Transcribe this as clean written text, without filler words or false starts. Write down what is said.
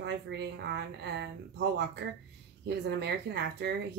Life reading on Paul Walker. He was an American actor. He